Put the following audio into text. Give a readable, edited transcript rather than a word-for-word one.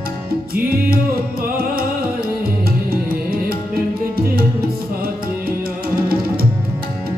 جیو پائے پنڈ جن ساجیا۔